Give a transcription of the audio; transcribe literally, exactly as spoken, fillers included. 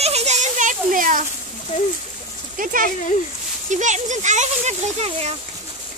Hinter den Welpen her. Greta, die Welpen sind alle hinter Greta her.